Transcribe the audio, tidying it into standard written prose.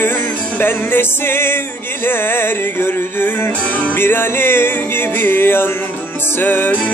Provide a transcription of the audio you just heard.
Ben ne sevgiler gördüm, bir alev gibi yandım söndüm.